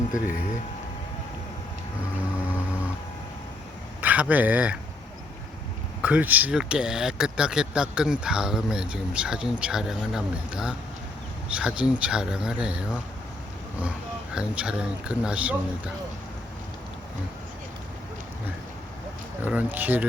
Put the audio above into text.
들이 탑에 글씨를 깨끗하게 닦은 다음에 지금 사진 촬영을 합니다. 사진 촬영을 해요. 사진 촬영이 끝났습니다. 네. 이런 길을.